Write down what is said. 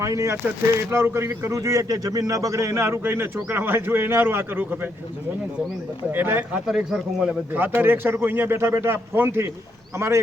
પાણીની અછત છે એટલા હારું કરીને કરવું જોઈએ કે જમીન ના બગડે એના હારું કરીને, છોકરા વાય જોઈએ એના હારું આ કરવું ખપે. એટલે ખાતર એક સરખું મળે બધે. ખાતર એક સરખું અહીંયા બેઠા બેઠા ફોનથી અમારે.